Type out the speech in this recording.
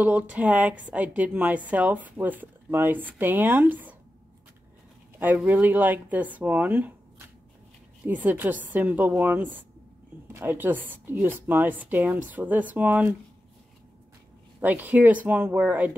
Little tags I did myself with my stamps. I really like this one. These are just simple ones. I just used my stamps for this one. Like here's one where I